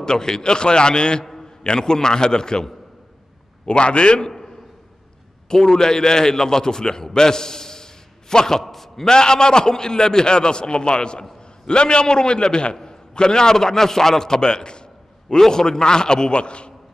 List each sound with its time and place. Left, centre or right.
0.0 s a man's voice: left
3.6 s a man's voice: left
5.5 s a man's voice: centre
8.6 s a sound: centre
9.0 s a man's voice: left
15.2 s a man's voice: centre; by 16.7 s left